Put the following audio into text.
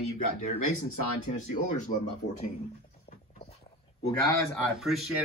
You've got Derek Mason signed Tennessee Oilers 11x14. Well, guys, I appreciate